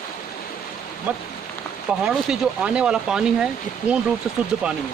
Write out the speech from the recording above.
पहाड़ों से जो आने वाला पानी है ये पूर्ण रूप से शुद्ध पानी है।